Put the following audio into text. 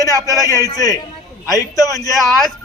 आपल्याला घ्यायचे. ऐकतं म्हणजे आज.